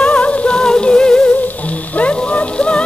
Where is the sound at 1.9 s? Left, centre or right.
Left.